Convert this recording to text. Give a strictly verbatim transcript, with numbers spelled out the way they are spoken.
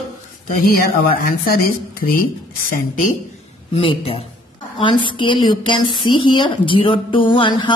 So here our answer is three centimeter. On scale you can see here zero to one. How